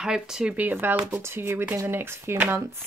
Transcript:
Hope to be available to you within the next few months.